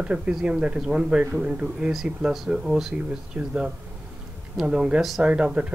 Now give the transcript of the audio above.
Trapezium, that is 1 by 2 into AC plus OC, which is the longest side of the